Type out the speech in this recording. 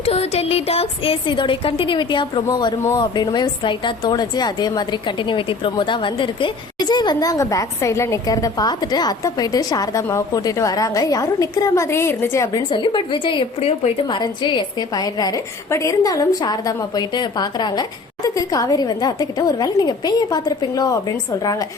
To Telly Talks. S, இதோட கண்டினியூட்டியா promo வருமோ அப்படின்னு ஸ்லைட்டா தோணுச்சு. அதே மாதிரி கண்டினியூட்டி ப்ரோமோ தான் வந்திருக்கு. விஜய் வந்து அங்க பேக் சைட்ல நிக்கிறத பார்த்துட்டு அத்தை போயிட்டு சாரதாமாவை கூட்டிட்டு வராங்க. யாரும் நிக்கிற மாதிரியே இருந்துச்சு அப்படின்னு சொல்லி, பட் விஜய் எப்படியோ போயிட்டு மறைஞ்சு எஸ்கேப் ஆயிடுறாரு. பட் இருந்தாலும் சாரதாமா போயிட்டு பாக்குறாங்க. அதுக்கு காவேரி வந்து அத்தை கிட்ட ஒரு வேளை நீங்க பேய பார்த்திருப்பீங்களோ அப்படின்னு சொல்றாங்க.